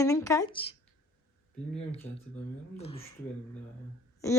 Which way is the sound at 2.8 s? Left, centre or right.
Centre.